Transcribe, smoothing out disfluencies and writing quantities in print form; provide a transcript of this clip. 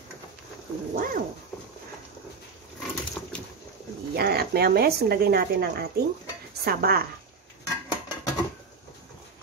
Wow! Yan. At maya-maya, lagay natin ang ating saba.